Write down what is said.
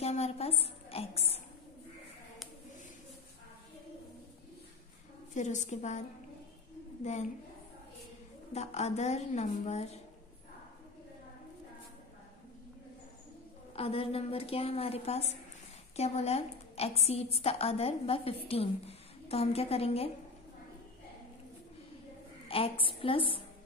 क्या हमारे पास x, फिर उसके बाद then the other number क्या है हमारे पास, क्या बोला है, exceeds the other by 15। तो हम क्या करेंगे, x plus।